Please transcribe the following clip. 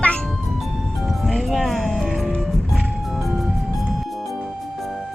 บ๊ายบาย